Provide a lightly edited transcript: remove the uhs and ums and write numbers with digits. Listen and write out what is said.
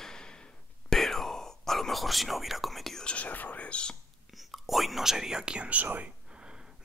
Pero a lo mejor si no hubiera cometido esos errores, hoy no sería quien soy.